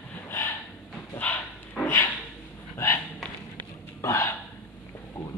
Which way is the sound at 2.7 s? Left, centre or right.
Left.